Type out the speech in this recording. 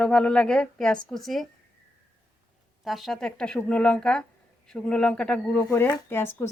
ভালো লাগে। পেঁয়াজ কুচি, তার সাথে একটা শুকনো লঙ্কা, শুকনো লঙ্কাটা গুঁড়ো করে পেঁয়াজ কুচি।